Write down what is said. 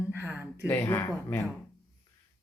หาถือ ได้หา บ่ แม่น เฒ่า